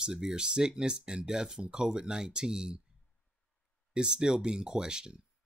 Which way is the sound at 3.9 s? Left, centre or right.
Right.